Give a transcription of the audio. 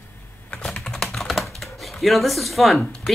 You know, this is fun.